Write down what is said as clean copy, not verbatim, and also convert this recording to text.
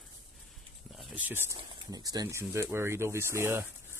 No, it's just an extension bit where he'd obviously